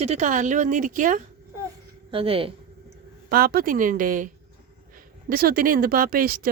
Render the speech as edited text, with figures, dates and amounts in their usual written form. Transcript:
എന്നിട്ട് കാറിൽ വന്നിരിക്കുക. അതെ, പാപ്പ തിന്നണ്ടേ? എന്റെ സ്വത്തിന് എന്ത് പാപ്പ ഇഷ്ടം?